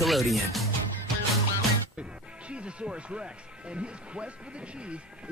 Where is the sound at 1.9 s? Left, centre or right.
Right.